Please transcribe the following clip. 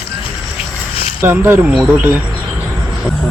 എന്താ ഒരു മൂടോട്ട്?